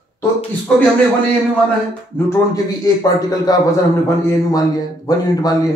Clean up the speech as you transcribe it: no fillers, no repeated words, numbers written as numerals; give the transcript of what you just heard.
तो इसको भी हमने 1 AMU माना है, न्यूट्रॉन के भी एक पार्टिकल का वजन हमने 1 AMU मान लिया है, 1 यूनिट मान लिया है।